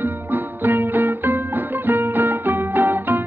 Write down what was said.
(no speech)